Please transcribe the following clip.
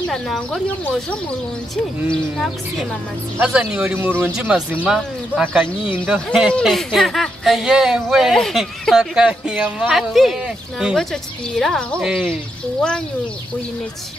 Nangwa ori omwojo murungi, nakusiima mazima. Haza niiwe ori murungi mazima, akanyindo. Yewe, akanyama. Hati nangwa ekyo kitiire aho, owanyu oine ki?